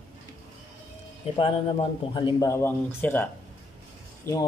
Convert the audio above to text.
E paano naman kung halimbawang sira? Yung